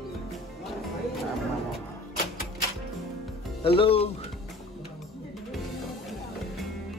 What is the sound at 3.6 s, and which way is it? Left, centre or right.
Speech, centre.